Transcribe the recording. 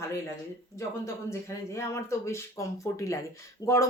ভালোই লাগে, যখন তখন যেখানে যাই আমার তো বেশ কমফোর্টই লাগে। গরম।